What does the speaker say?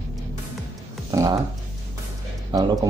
Tengah. Lalu